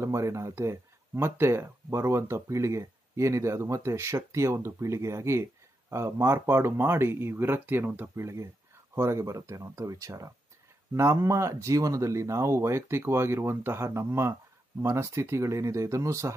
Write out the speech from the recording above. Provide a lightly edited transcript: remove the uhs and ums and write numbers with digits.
ತಲೆಮಾರು ಏನಾಗುತ್ತೆ, ಮತ್ತೆ ಬರುವಂಥ ಪೀಳಿಗೆ ಏನಿದೆ ಅದು ಮತ್ತೆ ಶಕ್ತಿಯ ಒಂದು ಪೀಳಿಗೆಯಾಗಿ ಮಾರ್ಪಾಡು ಮಾಡಿ ಈ ವಿರಕ್ತಿ ಅನ್ನುವಂಥ ಪೀಳಿಗೆ ಹೊರಗೆ ಬರುತ್ತೆ ಅನ್ನುವಂಥ ವಿಚಾರ. ನಮ್ಮ ಜೀವನದಲ್ಲಿ ನಾವು ವೈಯಕ್ತಿಕವಾಗಿರುವಂತಹ ನಮ್ಮ ಮನಸ್ಥಿತಿಗಳೇನಿದೆ ಇದನ್ನು ಸಹ.